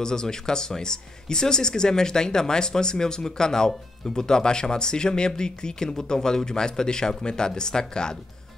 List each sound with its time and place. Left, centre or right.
0.0 s speech: left